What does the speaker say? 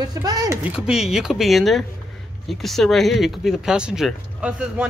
Push the button. You could be in there. You could sit right here. You could be the passenger. Oh, it says 1.